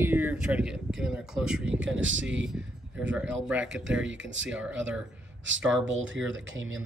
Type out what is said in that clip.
Here, try to get in there closer. You can kind of see there's our L bracket there. You can see our other Starbolt here that came in.